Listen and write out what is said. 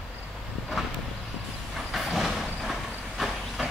(no speech)